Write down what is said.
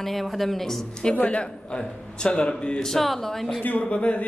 معناها واحدة من الناس et voilà. ان شاء الله ربي. ان شاء الله، امين. نحكيو ربما.